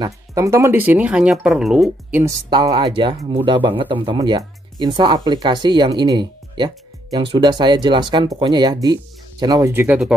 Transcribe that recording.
Nah, teman-teman di sini hanya perlu install aja, mudah banget teman-teman ya. Install aplikasi yang ini ya, yang sudah saya jelaskan pokoknya ya di channel Wahyu Tutorial.